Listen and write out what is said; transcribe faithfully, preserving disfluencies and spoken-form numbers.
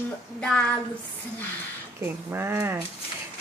ดารุสลาม เก่งมาก